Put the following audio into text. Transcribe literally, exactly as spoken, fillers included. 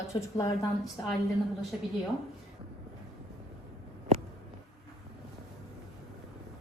Çocuklardan işte ailelerine bulaşabiliyor.